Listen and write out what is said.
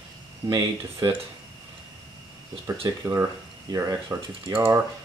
Made to fit this particular ERXR250R.